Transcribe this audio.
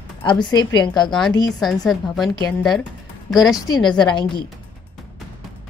अब से प्रियंका गांधी संसद भवन के अंदर गरजती नजर आएंगी।